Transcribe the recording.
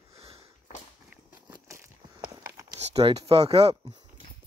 Straight the fuck up.